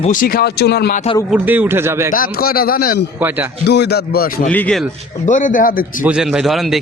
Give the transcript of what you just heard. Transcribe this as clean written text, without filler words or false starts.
ভুসি খাওয়াচ্ছে ওনার মাথার উপর দিয়ে উঠে যাবে একদম। দাঁত কয়টা জানেন? কয়টা? দুই দাঁত বয়স মাত্র। লিগেল। ধরে দেখা দিচ্ছি। বুঝেন ভাই, ধরেন।